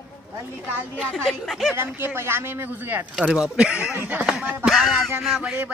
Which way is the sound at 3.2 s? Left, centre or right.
Centre.